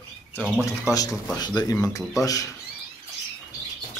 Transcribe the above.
حتى هما 13 13، دائما 13.